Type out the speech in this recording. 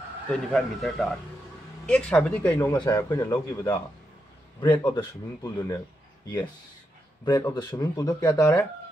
25 meter ꯇꯥꯔꯦ. X ꯍꯥꯏꯕꯗꯤ ꯀꯩꯅꯣ? ꯉꯁꯥꯏ ꯑꯩꯈꯣꯏꯅ ꯂꯧꯈꯤꯕꯗ breadth of the swimming pool ꯗꯨꯅꯦ. Yes, breadth of the swimming pool ꯗꯣ ꯀꯌꯥ ꯇꯥꯔꯦ?